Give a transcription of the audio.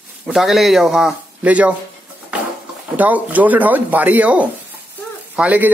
उठा के लेके जाओ। हाँ ले जाओ, उठाओ, जोर से उठाओ, भारी है वो। हाँ लेके।